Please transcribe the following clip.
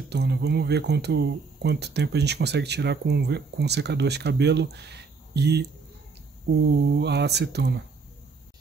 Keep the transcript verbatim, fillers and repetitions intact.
Vamos ver quanto, quanto tempo a gente consegue tirar com, com o secador de cabelo e o, a acetona.